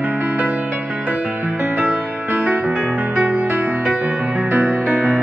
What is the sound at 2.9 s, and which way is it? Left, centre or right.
Music, right.